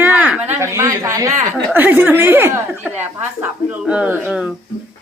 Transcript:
มานั่งในบ้านฉันน่ะ อยู่ตรงนี้ เออนี่แหละพระสับให้เรารู้เลย เออเออ